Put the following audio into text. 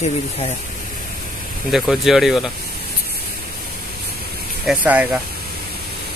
ये भी दिखाया। देखो जड़ी वाला ऐसा आएगा।